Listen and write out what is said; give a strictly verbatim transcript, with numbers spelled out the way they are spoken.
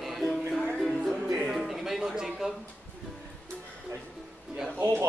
Anybody know Jacob? Yakobo.